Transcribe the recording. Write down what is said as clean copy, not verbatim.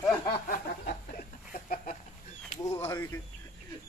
Buwang.